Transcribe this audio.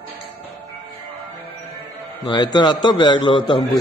No, aj to na tobě, jak dlouho tam bude.